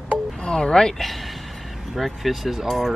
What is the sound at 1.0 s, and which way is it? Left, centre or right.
Speech, centre.